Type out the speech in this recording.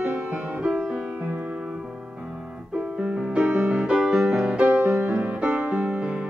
(no speech)